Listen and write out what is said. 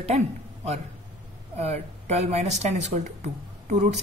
10 और 12 minus 10 equal to 2, 2 root।